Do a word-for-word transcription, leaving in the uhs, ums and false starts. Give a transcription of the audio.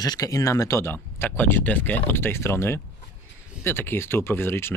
Troszeczkę inna metoda. Tak kładziesz deskę od tej strony. To taki jest stół prowizoryczny.